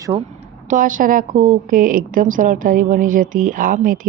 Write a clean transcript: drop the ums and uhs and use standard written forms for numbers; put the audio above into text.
તો આશા રાખું કે એકદમ સરળતાથી બની જતી આ મેથી.